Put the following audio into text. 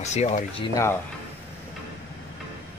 Masih original.